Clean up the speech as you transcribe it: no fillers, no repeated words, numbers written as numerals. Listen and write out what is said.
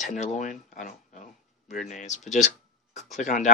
Tenderloin. I don't know, weird names, but just click on